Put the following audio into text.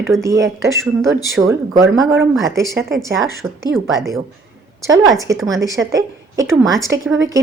দিয়ে একটা সুন্দর ঝোল গরমা গরম ভাতের সাথে, যা সত্যি উপাদেয়। চলো আজকে তোমাদের সাথে একটু মাছটা কীভাবে।